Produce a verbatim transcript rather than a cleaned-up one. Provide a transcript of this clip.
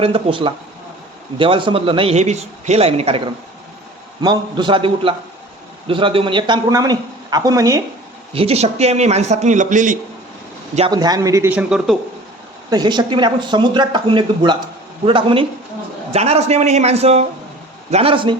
पर्यंत पोचला. देवाला समजलं, नाही, हे बी फेल आहे म्हणे कार्यक्रम. मग दुसरा देव उठला. दुसरा देव म्हणे, एक काम करू ना म्हणे आपण म्हणे, हे जी शक्ती आहे म्हणे माणसातली लपलेली, जे आपण ध्यान मेडिटेशन करतो, तर हे शक्ती म्हणे आपण समुद्रात टाकू म्हणे, एकदम बुडात. कुठं टाकू म्हणे? जाणारच नाही म्हणे, हे माणसं जाणारच नाही.